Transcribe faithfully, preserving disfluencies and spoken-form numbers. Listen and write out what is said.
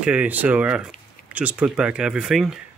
Okay, so I just put back everything.